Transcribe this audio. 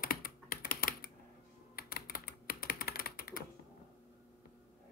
(no speech)